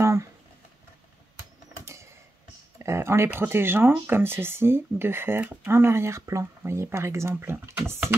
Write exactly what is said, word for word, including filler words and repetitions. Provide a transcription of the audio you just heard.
Euh, en les protégeant comme ceci, de faire un arrière-plan. Vous voyez par exemple ici.